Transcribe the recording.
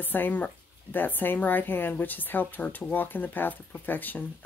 That same right hand which has helped her to walk in the path of perfection.